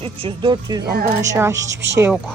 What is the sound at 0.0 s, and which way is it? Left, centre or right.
Speech, right.